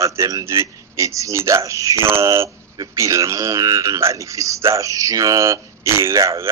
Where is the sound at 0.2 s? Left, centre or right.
Right.